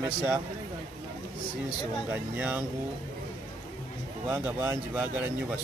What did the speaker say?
Si nsonga nnyangu kubanga bangi baagala nnyo.